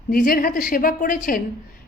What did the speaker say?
নিজের হাতে সেবা করেছেন।